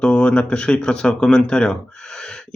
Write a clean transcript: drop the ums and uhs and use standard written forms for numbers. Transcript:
То напишіть про це в коментарях.